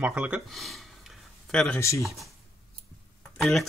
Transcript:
Makkelijker. Verder is hij elektrisch.